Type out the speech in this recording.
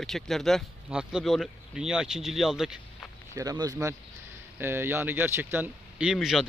Erkeklerde haklı bir dünya ikinciliği aldık. Kerem Özmen. Yani gerçekten iyi mücadele.